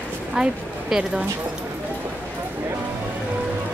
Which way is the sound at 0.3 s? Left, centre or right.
Centre.